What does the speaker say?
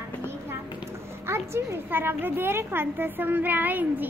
Amica. Oggi vi farò vedere quanto sono brava in